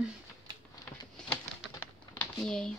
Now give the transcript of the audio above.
Yay.